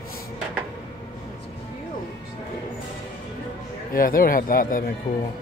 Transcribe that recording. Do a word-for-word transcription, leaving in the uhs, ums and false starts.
It's cute. Yeah, if they would have had that, that'd been cool.